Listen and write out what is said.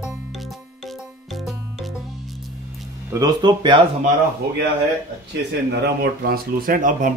तो दोस्तों प्याज हमारा हो गया है अच्छे से नरम और ट्रांसलूसेंट। अब हम